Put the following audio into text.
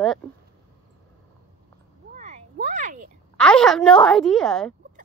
Why? Why? I have no idea.